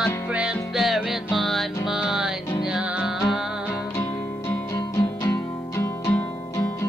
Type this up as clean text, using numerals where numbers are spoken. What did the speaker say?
Friends, they're in my mind now.